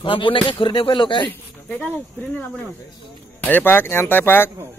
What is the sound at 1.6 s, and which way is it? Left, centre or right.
Speech, centre.